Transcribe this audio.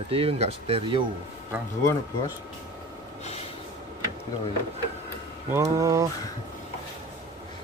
Jadi enggak stereo. Kurang dawa no, Bos. Gitu. Wow.